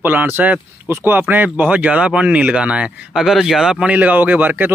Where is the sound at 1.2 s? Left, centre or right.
Right.